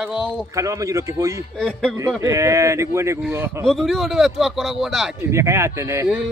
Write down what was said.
Ũũ. Kana wa mũnyiro kĩbũi. Nĩguo. Mũthuri ũyũ nĩwe twakoragwo nake mĩaka ya tene.